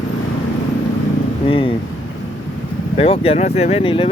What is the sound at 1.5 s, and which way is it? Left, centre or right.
Speech, left.